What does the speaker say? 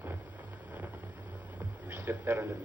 You sit there and